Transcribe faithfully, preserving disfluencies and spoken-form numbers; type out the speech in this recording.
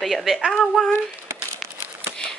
Botella de agua.